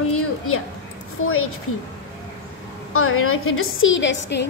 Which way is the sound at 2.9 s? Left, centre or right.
Left.